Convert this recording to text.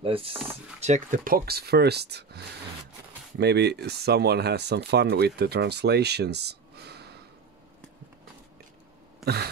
Let's check the box first. Maybe someone has some fun with the translations.